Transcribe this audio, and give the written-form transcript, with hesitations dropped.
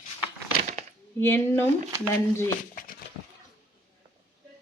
எண்ணும் நன்றி.